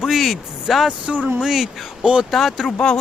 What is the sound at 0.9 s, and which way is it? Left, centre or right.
Speech, centre.